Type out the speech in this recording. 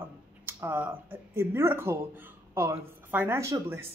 a miracle of financial blessing.